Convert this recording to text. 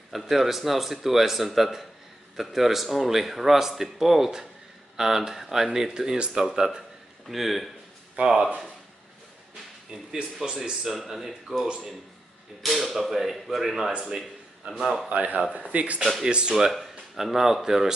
And there is now situation that there is only rusty bolt, and I need to install that new part in this position, and it goes in Toyota way very nicely. And now I have fixed that issue, and now there is